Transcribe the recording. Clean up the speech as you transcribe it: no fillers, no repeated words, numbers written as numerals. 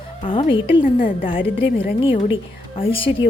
ആ വീട്ടിൽ നിന്ന് ദാരിദ്ര്യം ഇറങ്ങിയോടി ഐശ്വര്യവും.